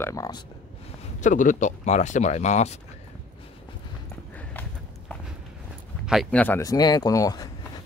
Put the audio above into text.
ざいます。ちょっとぐるっと回らせてもらいます。はい、皆さんですね、この